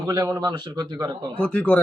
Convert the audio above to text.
এমন মানুষের ক্ষতি করে কম। ক্ষতি করে।